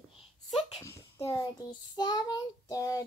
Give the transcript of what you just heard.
6, 37, 30.